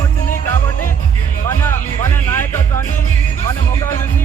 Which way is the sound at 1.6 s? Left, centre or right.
Centre.